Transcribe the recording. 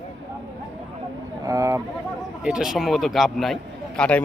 এটা সম্ভবত গাব নাই, কাটাই।